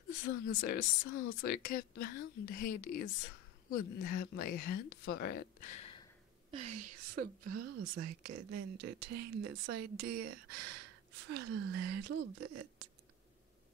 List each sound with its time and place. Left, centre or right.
0.0 s speech: left
6.5 s speech: right